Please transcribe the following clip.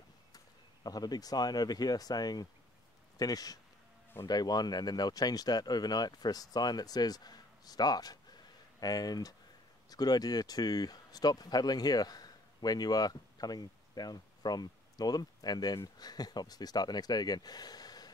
They'll have a big sign over here saying finish on day one, and then they'll change that overnight for a sign that says start. And it's a good idea to stop paddling here when you are coming down from Northam, and then obviously start the next day again.